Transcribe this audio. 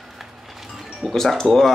Bộ cửa sắt của.